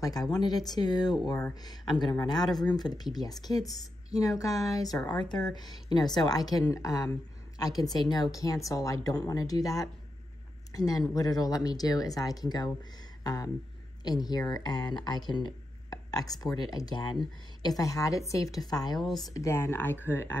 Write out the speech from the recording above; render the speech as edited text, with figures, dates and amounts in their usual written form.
Like I wanted it to, or I'm gonna run out of room for the PBS Kids, you know, guys, or Arthur, you know, so I can say no, cancel, I don't wanna do that. And then what it'll let me do is I can go in here and I can export it again. If I had it saved to files, then I